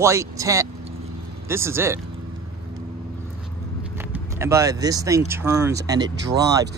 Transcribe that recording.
White tent. This is it. And by this thing turns and it drives.